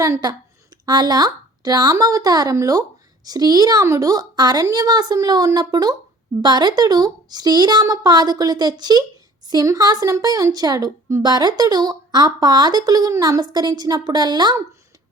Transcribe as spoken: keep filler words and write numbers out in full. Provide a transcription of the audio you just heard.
అంట. అలా రామావతారంలో శ్రీరాముడు అరణ్యవాసంలో ఉన్నప్పుడు భరతుడు శ్రీరామ పాదుకలు తెచ్చి సింహాసనంపై ఉంచాడు. భరతుడు ఆ పాదుకలకు నమస్కరించినప్పుడల్లా.